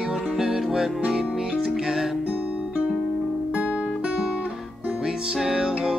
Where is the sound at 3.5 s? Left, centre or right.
Right.